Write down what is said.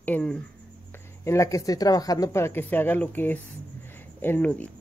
En la que estoy trabajando para que se haga lo que es el nudito.